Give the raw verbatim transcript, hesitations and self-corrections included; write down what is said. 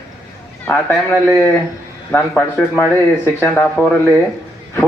ಆ ಟೈಮ್ನಲ್ಲಿ ನಾನು ಪಾರ್ಟಿಸಿಪೇಟ್ ಮಾಡಿ six and half ಅವರಲ್ಲಿ.